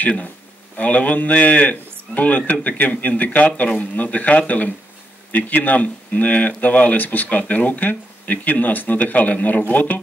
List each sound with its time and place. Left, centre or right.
0.0 s speech: left